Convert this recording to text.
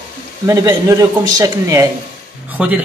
من بعد نوريكم الشكل النهائي. خوتي.